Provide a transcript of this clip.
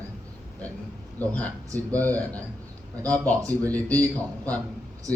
เป็นโลหะ silver นะ มันก็บอก severity ของความ